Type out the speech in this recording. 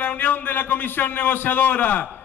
Reunión de la Comisión Negociadora.